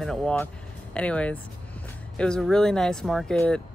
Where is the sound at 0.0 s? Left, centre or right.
Centre.